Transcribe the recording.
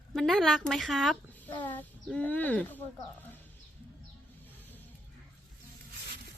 มันน่ารักไหมครับ น่ารัก อืม เข้าไปก่อน